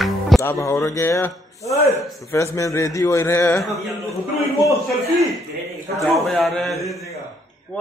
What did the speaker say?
ꯆꯥꯕ ꯍꯧꯔꯒꯦ꯫ Refreshment ready ꯑꯣꯏꯔꯦ꯫ ꯆꯥꯕ ꯌꯥꯔꯦ꯫